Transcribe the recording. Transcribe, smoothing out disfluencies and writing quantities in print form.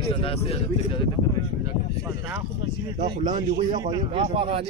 دا خو لاندې وي، یا خو.